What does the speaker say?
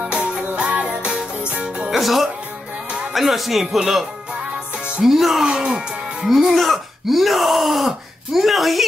That's her. I know she ain't pull up. No, no, no, no, he.